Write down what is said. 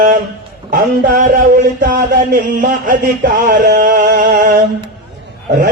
ಅಂದಾರ ಉಳಿತಾದ ನಿಮ್ಮ ಅಧಿಕಾರ.